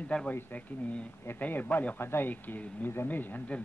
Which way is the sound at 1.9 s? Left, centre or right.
Left.